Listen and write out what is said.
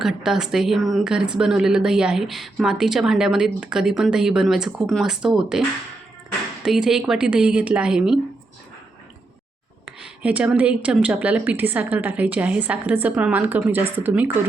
घट्ट असते. हे घरीच बनवलेलं दही आहे. मातीच्या भांड्यामध्ये कधी पण दही बनवायचं, खूप मस्त होते. तर इथे एक वाटी दही घेतलं आहे मी. ह्याच्यामध्ये एक चमचा आपल्याला पिठी साखर टाकायची आहे. साखरेचं प्रमाण कमी जास्त तुम्ही करू.